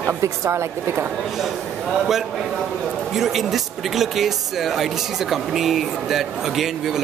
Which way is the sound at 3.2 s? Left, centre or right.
Centre.